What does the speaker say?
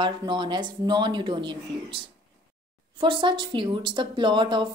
Are known as non-Newtonian fluids. For such fluids, the plot of